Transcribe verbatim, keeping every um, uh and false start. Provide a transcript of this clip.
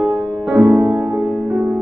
(no speech)